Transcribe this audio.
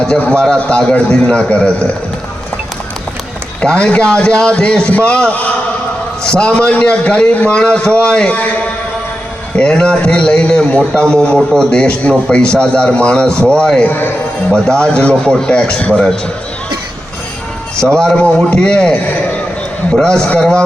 ભાજપ વાળા તાગડધીન ના કરે છે, કારણ કે આજે આ દેશમાં સામાન્ય ગરીબ માણસ હોય એનાથી લઈને મોટામાં મોટો દેશનો પૈસાદાર માણસ હોય, બધા જ લોકો ટેક્સ ભરે છે. સવારમાં ઉઠીએ, બ્રશ કરવા.